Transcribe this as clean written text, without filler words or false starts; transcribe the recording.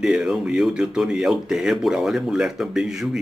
Gideão, Eude, Otoniel, Débora, olha a mulher também juíza.